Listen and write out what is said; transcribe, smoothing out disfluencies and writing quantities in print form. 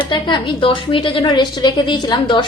এটাকে আমি 10 মিনিটের জন্য রেস্টে রেখে দিয়েছিলাম। 10